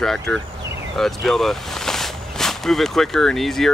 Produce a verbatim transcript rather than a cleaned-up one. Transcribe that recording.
Tractor uh, to be able to move it quicker and easier.